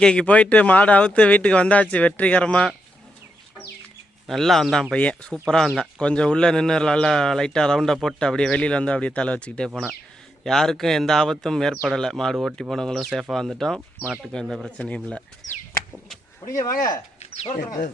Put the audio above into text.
கேக்கு போயிட்டு மாடை அவுத்து வீட்டுக்கு வந்தாச்சு வெற்றிகரமாக. நல்லா வந்தான் பையன், சூப்பராக வந்தான். கொஞ்சம் உள்ளே நின்று நல்லா லைட்டாக ரவுண்டை போட்டு அப்படியே வெளியில் வந்து அப்படியே தலை வச்சுக்கிட்டே போனான். யாருக்கும் எந்த ஆபத்தும் ஏற்படலை. மாடு ஓட்டி போனவங்களும் சேஃபாக வந்துட்டோம். மாட்டுக்கும் எந்த பிரச்சனையும் இல்லை. வாங்க.